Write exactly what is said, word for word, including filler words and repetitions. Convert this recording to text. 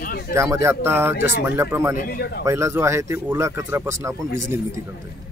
त्यामध्ये आत्ता जस्ट म्हणल्याप्रमाणे पहिला जो आहे ते ओला कचऱ्यापासून आपण वीज निर्मिती करतोय.